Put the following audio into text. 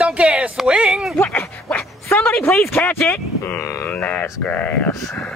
Don't get a swing! What? What? Somebody please catch it! Nice grass.